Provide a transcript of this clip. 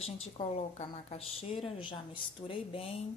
A gente coloca a macaxeira, já misturei bem.